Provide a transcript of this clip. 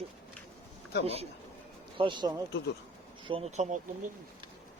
Tamam. Kuş kaç tane? Dur dur. Şu anda tam aklımda değil.